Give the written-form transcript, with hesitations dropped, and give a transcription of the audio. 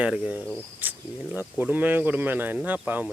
இருக்குது. என்ன கொடுமை கொடுமை. நான் என்ன பாவம்.